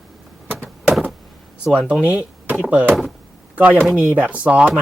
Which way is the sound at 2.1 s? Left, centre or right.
Centre.